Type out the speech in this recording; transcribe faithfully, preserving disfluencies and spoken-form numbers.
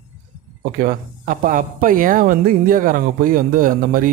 ஓகேவா? அப்போ அப்போ ஏன் வந்து இந்தியாக்காரங்க போய் வந்து அந்த மாதிரி.